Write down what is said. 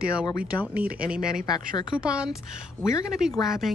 Deal where we don't need any manufacturer coupons. We're going to be grabbing